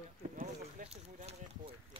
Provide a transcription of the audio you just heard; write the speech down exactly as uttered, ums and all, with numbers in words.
Alles wat slecht is, moet je daar maar in gooien.